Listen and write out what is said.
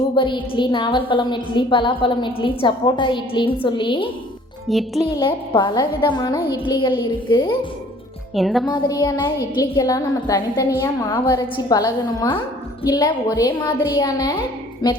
Blueberry idli, நாவல் பழம் இட்லி, பலாப்பழம் இட்லி, சப்போட்டா இட்லின்னு சொல்லி இட்லியில் பல விதமான இட்லிகள் இருக்குது. இந்த மாதிரியான இட்லிக்கெல்லாம் நம்ம தனித்தனியாக மாவு அரைச்சி பழகணுமா, இல்லை ஒரே மாதிரியான?